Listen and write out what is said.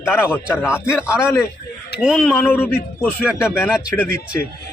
দ্বারা হচ্ছে। আর রাতের আড়ালে কোন মানবরূপী পশু একটা ব্যানার ছেড়ে দিচ্ছে।